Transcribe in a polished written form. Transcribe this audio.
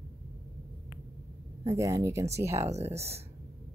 Again, you can see houses.